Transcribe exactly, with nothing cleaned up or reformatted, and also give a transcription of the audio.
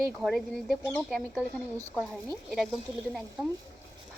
এই ঘরের জিনিস দিয়ে কোনো কেমিক্যাল এখানে ইউজ করা হয়নি। এটা একদম চুলের জন্য একদম।